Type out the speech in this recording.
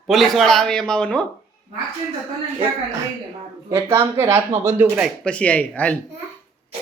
Police વાળા આવે એમ આવવાનું હો. ભાગશે ને તો તને ને કાકાને લઈને મારું. એક કામ કર, હાથમાં બંદૂક રાખ, પછી આઈ હાલ.